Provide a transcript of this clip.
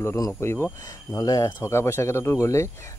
ভুলতো নকৰিব, নহ'লে থকা পইচাকেইটাতো গ'লেই।